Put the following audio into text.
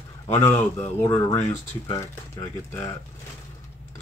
Oh, no, the Lord of the Rings 2-pack. Gotta get that. The